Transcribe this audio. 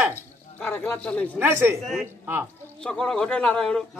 Car ଏକଲାଟା ନାଇଁ। ନାଇଁ ସେ। ହଁ। ସକଳ ଘଟେ ନାରାୟଣ।